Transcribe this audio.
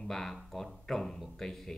Bà có trồng một cây khế.